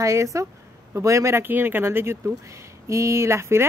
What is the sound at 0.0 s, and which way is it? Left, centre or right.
Speech, right.